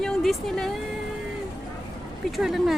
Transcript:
Yung Disneyland. Picture lang natin.